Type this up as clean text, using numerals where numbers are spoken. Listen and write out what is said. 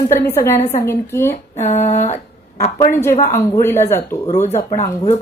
नंतर मी सगळ्यांना सांगेन की आपण जेव्हा आंघोळीला जातो, रोज आपण आंघोळ.